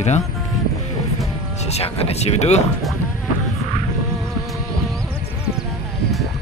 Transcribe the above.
དང་གཞིས་ཆགས་ག་འདྲ་བྱེད་པ་འདུག།